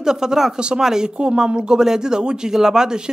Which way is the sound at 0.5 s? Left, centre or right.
Right.